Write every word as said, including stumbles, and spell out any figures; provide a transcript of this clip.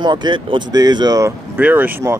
Market, or today's uh, bearish market.